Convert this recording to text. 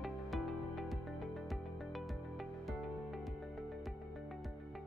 (no speech)